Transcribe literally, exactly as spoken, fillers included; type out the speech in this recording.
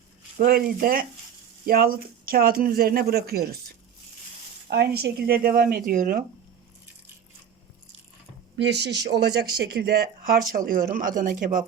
Böyle de yağlı kağıdın üzerine bırakıyoruz. Aynı şekilde devam ediyorum. Bir şiş olacak şekilde harç alıyorum Adana kebap.